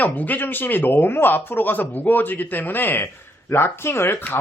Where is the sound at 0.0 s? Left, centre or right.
Left.